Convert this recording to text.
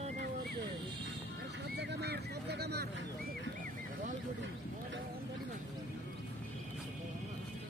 সব জায়গা মার, সব জায়গা মার।